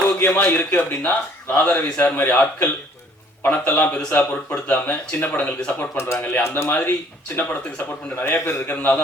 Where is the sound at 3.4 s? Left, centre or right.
Left.